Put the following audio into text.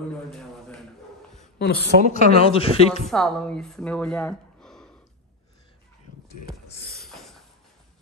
O olhar dela, velho. Mano, só no canal do Shape. Pessoas falam isso, meu olhar. Meu Deus.